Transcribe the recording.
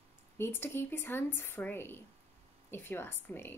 Needs to keep his hands free, if you ask me.